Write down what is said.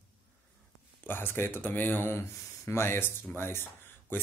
O Arrascaeta também é um maestro, mas com